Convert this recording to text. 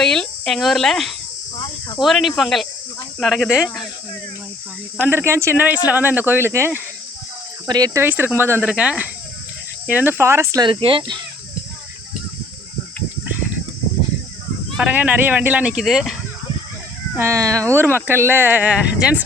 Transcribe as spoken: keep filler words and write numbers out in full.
கோயில் எங்கள் ஊரில் ஊரணி பொங்கல் நடக்குது. வந்திருக்கேன். சின்ன வயசில் வந்து அந்த கோவிலுக்கு ஒரு எட்டு வயசு இருக்கும்போது வந்திருக்கேன். இது வந்து ஃபாரஸ்ட்டில் இருக்குது. பாருங்கள், நிறைய வண்டிலாம் நிற்கிது. ஊர் மக்களில் ஜென்ட்ஸ்.